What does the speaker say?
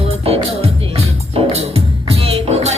దోచి దోచి ఇచ్చెను. నీకు.